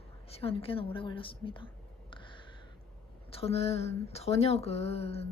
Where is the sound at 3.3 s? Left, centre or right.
Centre.